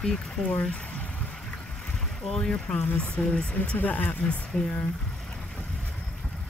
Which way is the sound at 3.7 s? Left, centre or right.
Left.